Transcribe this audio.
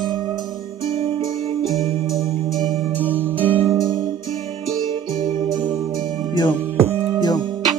Yo, yo.